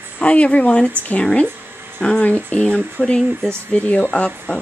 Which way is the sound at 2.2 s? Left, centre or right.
Left.